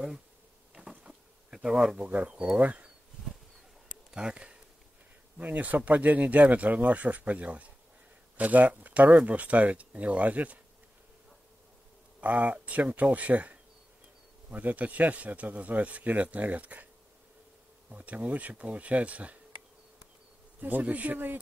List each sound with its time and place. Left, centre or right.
0.7 s insect: centre
1.6 s speech: centre
2.0 s speech: right
4.1 s speech: centre
5.4 s speech: right
12.2 s speech: right
17.8 s speech: right
20.6 s speech: right